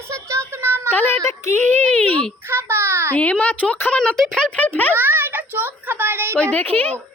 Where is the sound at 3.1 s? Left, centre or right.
Left.